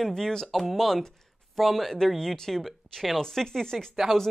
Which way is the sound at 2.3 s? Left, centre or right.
Centre.